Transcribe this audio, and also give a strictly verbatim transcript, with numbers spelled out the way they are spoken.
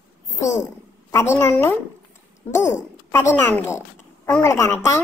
C பதினொன்று, D பதினான்கு. உங்களுக்கான டைம்.